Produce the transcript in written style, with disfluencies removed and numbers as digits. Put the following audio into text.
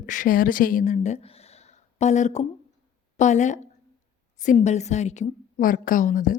Share ചെയ്യുന്നുണ്ട്. പലർക്കും പല സിമ്പിൾസായിരിക്കും വർക്കാവുന്നത്.